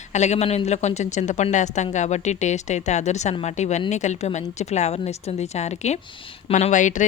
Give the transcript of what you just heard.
అలాగే మనం ఇందులో కొంచెం చింతపండు వేస్తాం కాబట్టి టేస్ట్ అయితే అదుర్స్ అనమాట. ఇవన్నీ కలిపి మంచి ఫ్లేవర్ని ఇస్తుంది చారుకి. మనం వైట్.